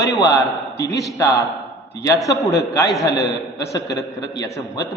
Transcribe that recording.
परिवार तिन्ही स्टार, याचं पुढं काय झालं, असं करत करत याचं मत.